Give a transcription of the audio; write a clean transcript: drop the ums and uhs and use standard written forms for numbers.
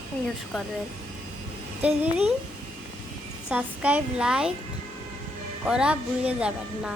Use করবেন। তো দিদি, সাবস্ক্রাইব, লাইক করা ভুলে যাবেন না।